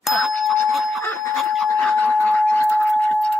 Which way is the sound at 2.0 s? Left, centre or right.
Left.